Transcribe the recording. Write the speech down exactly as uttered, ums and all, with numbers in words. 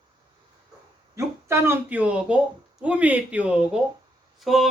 육자는 띄우고 음이 띄우고.